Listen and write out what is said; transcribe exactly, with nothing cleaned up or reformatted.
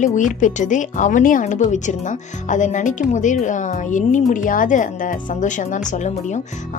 உயிர் பெற்றது அவனே அனுபவிச்சிருந்தான். அதை நினைக்கும் போதே எண்ணி முடியாத அந்த சந்தோஷம்தான் சொல்ல முடியும்.